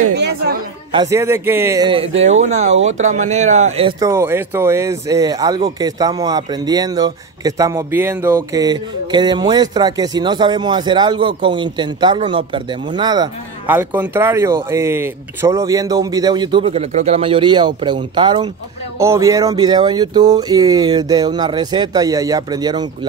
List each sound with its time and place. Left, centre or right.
0.1 s speech: right
0.9 s a man's voice: centre
4.0 s speech: centre